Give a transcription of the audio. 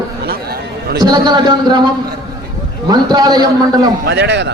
చిలకలడోన్ గ్రామం, మంత్రాలయం మండలం.